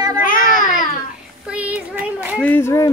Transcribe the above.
Yeah. Please, Rainbow. Please, Rainbow.